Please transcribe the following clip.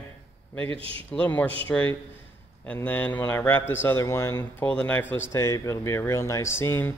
Make it a little more straight, and then when I wrap this other one, pull the knifeless tape, it'll be a real nice seam.